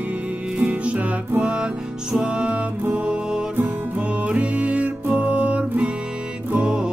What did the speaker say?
Brilla cual su amor, morir por mi.